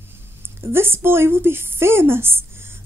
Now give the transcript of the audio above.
This boy will be famous.